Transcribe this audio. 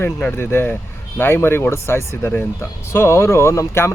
ನಡೆದಿದೆ, ನಾಯಿ ಮರಿಗೆ ಹೊಡೆದು ಸಾಯಿಸಿದ್ದಾರೆ ಅಂತ. ಸೊ ಅವರು ನಮ್ಮ ಕ್ಯಾಮ್ರಾ.